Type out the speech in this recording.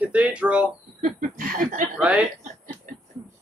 Cathedral, right?